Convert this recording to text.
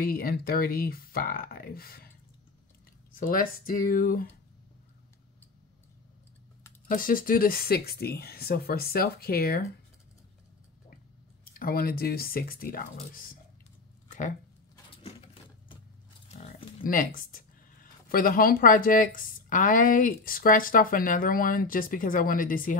And 35. So let's just do the 60. So for self-care, I want to do $60. Okay. All right. Next, for the home projects, I scratched off another one just because I wanted to see